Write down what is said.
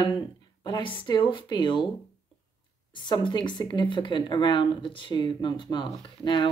But I still feel something significant around the 2 month mark. Now,